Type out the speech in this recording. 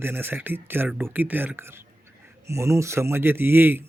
देण्यासाठी चार डोकी तयार कर. म्हणून समाजात ये.